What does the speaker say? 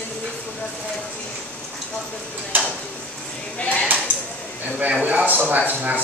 In the midst with us as we uplift the name of Jesus. Amen. Amen. We also like to announce.